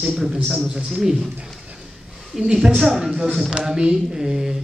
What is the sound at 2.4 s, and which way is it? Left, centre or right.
Speech, centre.